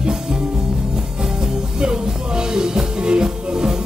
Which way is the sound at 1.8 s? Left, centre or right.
Right.